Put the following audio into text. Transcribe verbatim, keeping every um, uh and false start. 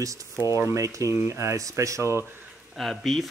Used for making a special uh, beef.